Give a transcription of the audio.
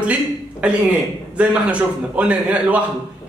للاناء زي ما إحنا شفنا، قلنا الإناء لوحده.